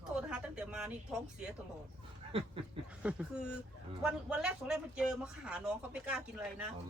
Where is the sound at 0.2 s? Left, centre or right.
Centre.